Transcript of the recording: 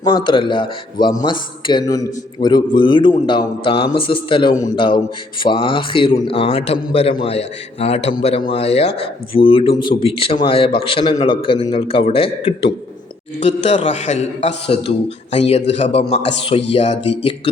മാത്രമല്ല വമസ്കനുൻ, ഒരു വീടും ഉണ്ടാവും, താമസ സ്ഥലവും ഉണ്ടാവും. ഫാഹിറുൻ, ആഡംബരമായ വീടും സുഭിക്ഷമായ ഭക്ഷണങ്ങളൊക്കെ നിങ്ങൾക്കവിടെ കിട്ടും. ഇഖ്തറഹൽ അസദു അൻ യദ്ഹബ മഅ സ്സയ്യാദി.